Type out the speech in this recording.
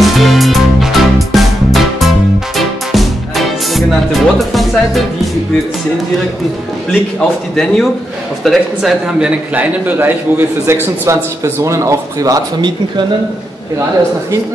Die sogenannte Waterfront-Seite, wir sehen direkten Blick auf die Danube. Auf der rechten Seite haben wir einen kleinen Bereich, wo wir für 26 Personen auch privat vermieten können. Geradeaus nach hinten.